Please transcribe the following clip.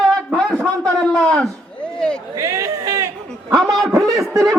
এক ভাইয়ের সন্তানের লাশ। আমার ফিলিস্তিনি।